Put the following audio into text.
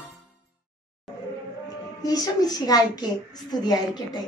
ഈശോ മിശിഹായ്ക്ക് സ്തുതിയായിരിക്കട്ടെ.